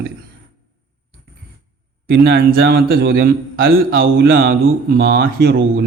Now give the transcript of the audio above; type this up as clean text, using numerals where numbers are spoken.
പിന്നെ അഞ്ചാമത്തെ ചോദ്യം, അൽ ഔലാദു മാഹിറൂന.